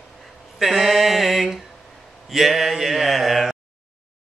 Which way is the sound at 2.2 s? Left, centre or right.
Centre.